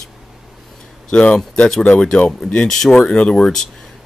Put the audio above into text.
So that's what I would do. In short, in other words,